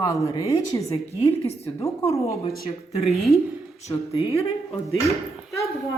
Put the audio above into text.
Речі за кількістю до коробочок 3, 4, 1 та 2.